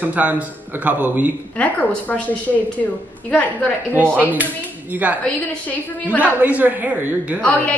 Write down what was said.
Sometimes a couple a week. And that girl was freshly shaved too. You gonna shave for me? Are you gonna shave for me? You got laser hair. You're good. Oh yeah,